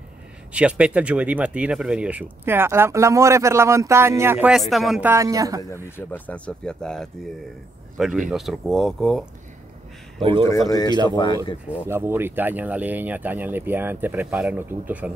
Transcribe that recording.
Si aspetta il giovedì mattina per venire su. L'amore per la montagna, sì, questa montagna. Siamo degli amici abbastanza affiatati e poi lui è il nostro cuoco. Poi loro fanno tutti i lavori, tagliano la legna, tagliano le piante, preparano tutto, fanno.